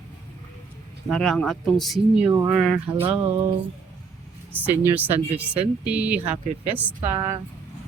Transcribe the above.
Nara ang atong senior. Hello. Senior San Vicente, happy festa.